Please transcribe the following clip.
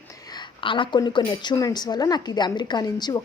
అలా కొన్ని కొన్ని అచీవ్మెంట్స్ వల్ల నాకు ఇది అమెరికా నుంచి ఒక.